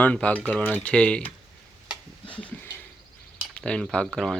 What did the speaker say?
ત્રણ ભાગ કરવાના છે, ત્રણ ભાગ કરવાના.